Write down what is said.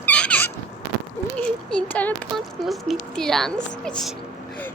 İnternet nasıl gitti ya? Nasıl bir şey?